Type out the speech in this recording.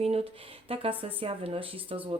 Minut. Taka sesja wynosi 100 zł.